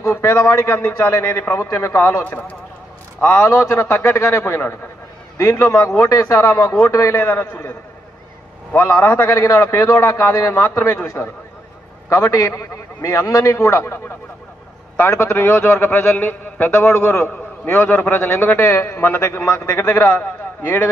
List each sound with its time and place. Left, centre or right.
0.0 s a man's voice: left
2.2 s a man's voice: left
3.4 s a man's voice: left
7.2 s a man's voice: left
9.0 s a man's voice: left
9.3 s a man's voice: left
11.2 s speech: centre
12.1 s a man's voice: left